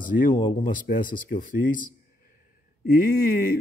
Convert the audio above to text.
Algumas peças que eu fiz. E